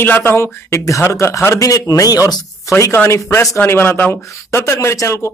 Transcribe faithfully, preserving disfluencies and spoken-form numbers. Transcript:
लाता हूं, एक हर हर दिन एक नई और सही कहानी, फ्रेश कहानी बनाता हूं। तब तक मेरे चैनल को।